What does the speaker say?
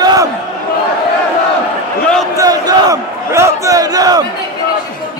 Rotterdam! Rotterdam!